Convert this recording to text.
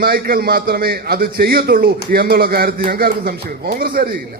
നായ്ക്കൾ മാത്രമേ അത് ചെയ്യത്തുള്ളൂ എന്നുള്ള കാര്യത്തിൽ ഞങ്ങൾക്കാർക്കും സംശയം. കോൺഗ്രസ്സുകാർ ചെയ്യില്ല.